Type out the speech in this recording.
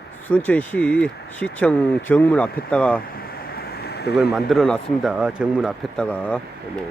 순천시 시청 정문 앞에다가 이걸 만들어 놨습니다. 정문 앞에다가 뭐.